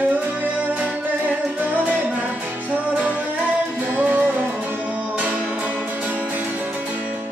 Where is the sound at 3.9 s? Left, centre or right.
Right.